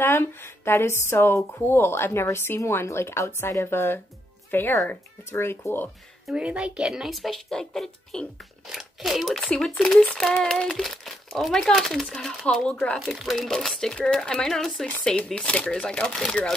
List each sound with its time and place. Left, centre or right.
0.0 s speech: left
6.3 s speech: centre
6.9 s a child's voice: centre
9.4 s speech: centre